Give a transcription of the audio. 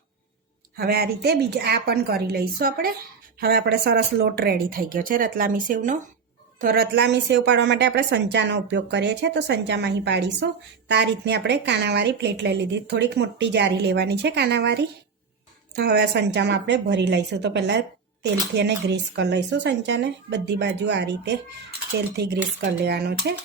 હવે આ રીતે બીજા આ પણ કરી લઈશું આપણે. હવે આપણે સરસ લોટ રેડી થઈ ગયો છે રતલામી સેવનો. તો રતલામી સેવ પાડવા માટે આપણે સંચાનો ઉપયોગ કરીએ છીએ. તો સંચામાં અહીં પાડીશું. તો આ રીતની આપણે કાણાવાળી પ્લેટ લઈ લીધી. થોડીક મોટી જારી લેવાની છે કાણાવાળી. તો હવે આ સંચામાં આપણે ભરી લઈશું. તો પહેલાં તેલથી એને ગ્રીસ કરી લઈશું સંચાને. બધી બાજુ આ રીતે તેલથી ગ્રીસ કરી લેવાનો છે.